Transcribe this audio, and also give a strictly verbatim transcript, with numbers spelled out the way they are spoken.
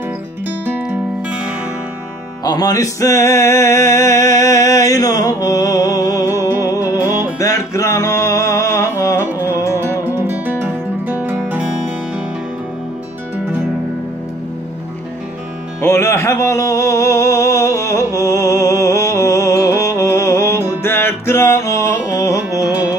Aman isteyin o dert grano. Ola hevalo dert grano.